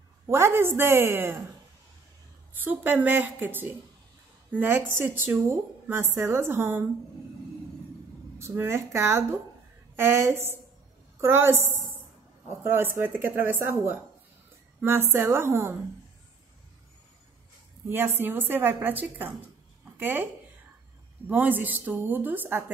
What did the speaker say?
Where is the supermarket? Next to Marcela's home. Supermercado é cross. Ó, cross, que vai ter que atravessar a rua. Marcela home. E assim você vai praticando, ok? Bons estudos, até.